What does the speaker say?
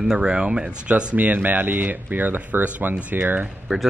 In the room, it's just me and Maddie. We are the first ones here. We're just